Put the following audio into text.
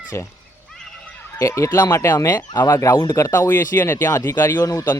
છે. એટલા માટે અમે આવા ગ્રાઉન્ડ કરતા હોઈએ છીએ અને ત્યાં અધિકારીઓનું.